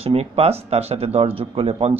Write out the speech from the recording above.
5, তার সাথে 10 যোগ করলে 55।